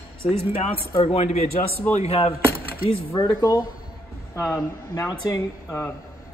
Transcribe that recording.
So these mounts are going to be adjustable. You have these vertical mounting